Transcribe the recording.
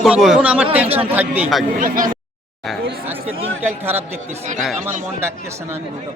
করবো। ততক্ষণ আমার টেনশন থাকবেই। থাকবে, হ্যাঁ। আজকে দিনকাল খারাপ দেখতেছি, আমার মন ডাকতেছে না, আমি গরুটা।